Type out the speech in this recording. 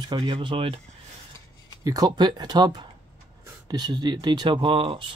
Let's go to the other side. Your cockpit tub. This is the detail parts.